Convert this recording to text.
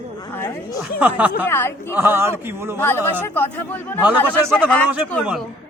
আর কি আর কি বলবো বলো? ভালোবাসার কথা বলবো না, ভালোবাসার কথা, ভালোবাসার প্রমাণ।